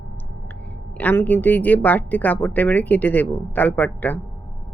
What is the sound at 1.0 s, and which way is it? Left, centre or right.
Speech, centre.